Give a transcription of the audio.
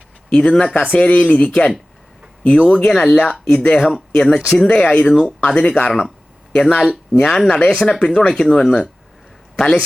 ഇരുന്ന കസേരയിൽ ഇരിക്കാൻ യോഗ്യനല്ല ഇദ്ദേഹം എന്ന ചിന്തയായിരുന്നു അതിന് കാരണം. എന്നാൽ ഞാൻ നടേശനെ പിന്തുണയ്ക്കുന്നുവെന്ന്.